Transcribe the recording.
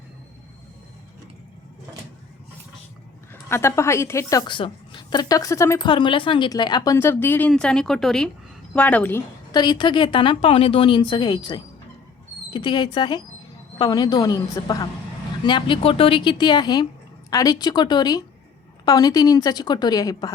आता पहा इथे टक्स, तर टक्सचा मी फॉर्म्युला सांगितला आहे. आपण जर 1.5 इंचाने कटोरी वाढवली तर इथं घेताना 1.75 इंच घ्यायचं आहे. किती घ्यायचं आहे? 1.75 इंच. पहा, आणि आपली कटोरी किती आहे? 2.5ची कटोरी, 2.75 इंचाची कटोरी आहे. पहा.